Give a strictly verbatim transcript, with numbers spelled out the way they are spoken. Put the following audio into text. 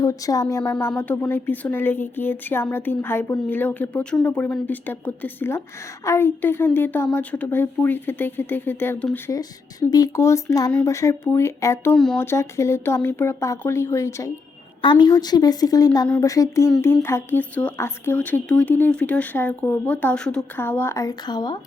হচ্ছে আমি আমার মামাতো বোনের পিছনে লেগে গিয়েছি। আমরা তিন ভাই বোন মিলে ওকে প্রচণ্ড পরিমাণে ডিস্টার্ব করতেছিলাম। আর একটু এখান দিয়ে তো আমার ছোট ভাই পুরি খেতে খেতে খেতে একদম শেষ, because নানুর বাসার পুরি এত মজা, খেলে তো আমি পুরো পাগলই হয়ে যাই। আমি হচ্ছে বেসিক্যালি নানুর বাসায় তিন দিন থাকি, সো আজকে হচ্ছে দুই দিনের ভিডিও শেয়ার করব, তাও শুধু খাওয়া আর খাওয়া।